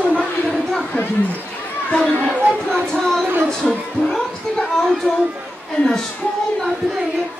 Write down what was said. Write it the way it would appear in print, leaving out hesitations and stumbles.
Zomaar iedere dag ga doen. Dat ik me op laat halen met zo'n prachtige auto en naar school laat brengen.